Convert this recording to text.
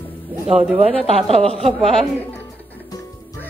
Oh, di ba? Natatawa ka pa.